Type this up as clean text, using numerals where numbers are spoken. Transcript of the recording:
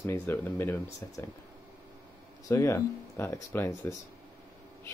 Means they're at the minimum setting. So yeah, that explains this.